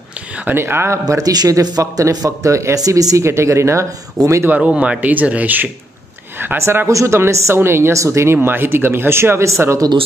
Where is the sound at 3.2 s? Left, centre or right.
Right.